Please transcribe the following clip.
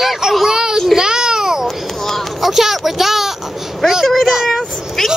Around now. Okay, we're done. Victory dance.